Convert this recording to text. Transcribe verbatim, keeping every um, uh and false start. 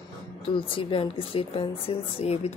तुलसी brand की slate pencils, ये भी।